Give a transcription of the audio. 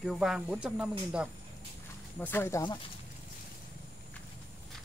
Kiều vàng 450.000 đồng. Mã số 28 ạ.